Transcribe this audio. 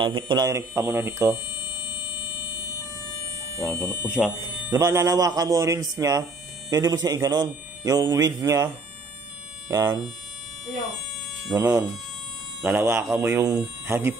Dito lang, rekta mo na dito. Yan, ganun po siya. Diba, lalawakan mo range niya. Pwede mo siya i-ganon. Yung width niya. Yan. Ganon. Lalawakan mo yung hagip.